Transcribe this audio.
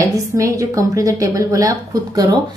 जिसमें जो complete the table बोला आप खुद करो।